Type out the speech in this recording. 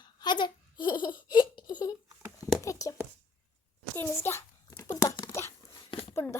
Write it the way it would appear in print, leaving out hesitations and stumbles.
Hadi. Peki. Deniz gel. Burada gel. Burada.